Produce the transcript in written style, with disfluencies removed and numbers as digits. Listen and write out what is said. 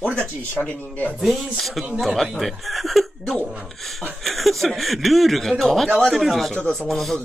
俺たち仕掛け人で。全員仕掛け人になればいいんだ。ちょっと待って。どう？ルールが変わってるでしょ。ちょっとそこの外。